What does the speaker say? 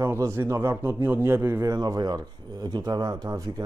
Estavam todos a sair de Nova Iorque, não tinham dinheiro para viver em Nova Iorque. Aquilo estava a ficar.